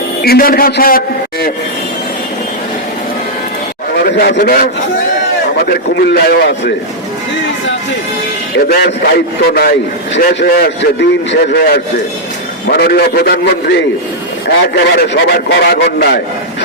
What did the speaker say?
ইমরান খান সাহেব। বাংলাদেশে আছে না, আমাদের কুমিল্লায়ও আছে। এদের স্থায়িত্ব নাই, শেষ হয়ে আসছে, দিন শেষ হয়ে আসছে। মাননীয় প্রধানমন্ত্রী একেবারে সবার কড়া গন্ডায়।